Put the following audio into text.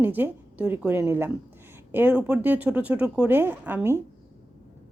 নিজে তৈরি করে নিলাম। এর উপর দিয়ে ছোট ছোট করে আমি।